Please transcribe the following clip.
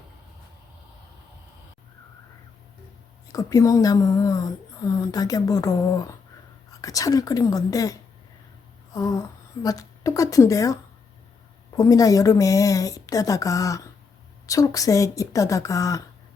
이거 비목나무 낙엽으로 아까 차를 끓인 건데 맛 똑같은데요. 봄이나 여름에 잎 따다가 초록색 잎 따다가.